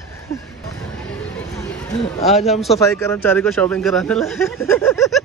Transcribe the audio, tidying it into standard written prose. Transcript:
आज हम सफाई कर्मचारी को शॉपिंग कराने लगे।